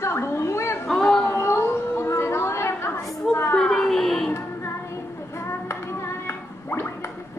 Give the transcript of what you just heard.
진짜 너무 예쁘다. Oh, so pretty.